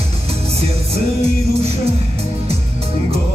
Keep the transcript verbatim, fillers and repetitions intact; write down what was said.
Сердце и душа.